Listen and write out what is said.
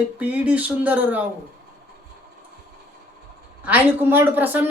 పిడి సుందరరావు. ఆయన కుమారుడు ప్రసన్న.